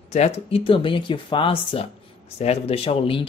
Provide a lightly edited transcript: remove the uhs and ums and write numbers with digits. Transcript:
certo? E também aqui faça, certo? Vou deixar o link.